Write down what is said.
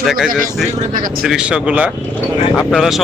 দেখাইতেছি দৃশ্যগুলা আপনারা।